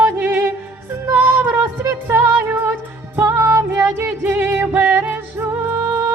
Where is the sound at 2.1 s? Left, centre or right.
Right.